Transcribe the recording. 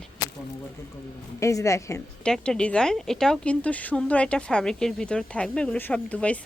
এই যে দেখেন, এটা একটা ডিজাইন, এটাও কিন্তু সুন্দর একটা ফ্যাব্রিকের ভিতর থাকবে। এগুলো সব দুবাই।